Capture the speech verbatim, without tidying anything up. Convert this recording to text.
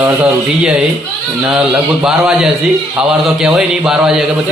સવાર સવાર ઉઠી ગયા એ અને લગભગ બાર વાગ્યા છે. સવાર તો કહેવાય નહીં, બાર વાગ્યા અગરબત્તી.